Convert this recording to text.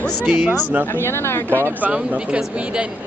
Skis, nothing. Ariana and I are kind of bummed because we didn't.